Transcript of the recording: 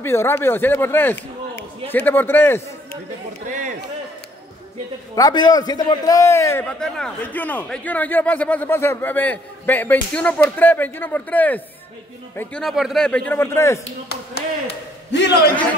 Rápido, rápido, 7 por 3. 7 por 3. 7 por 3. Rápido, 7 por 3, Paterna. 21. 21, 21, pase, pase, pase. 21 por 3, 21 por 3. 21 por 3, 21 por 3. 21 por 3.